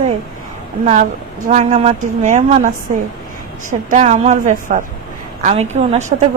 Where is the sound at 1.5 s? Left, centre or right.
Right.